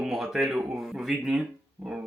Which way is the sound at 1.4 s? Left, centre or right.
Centre.